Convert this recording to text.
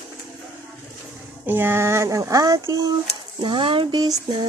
Ayan, ang aking na-harvest na.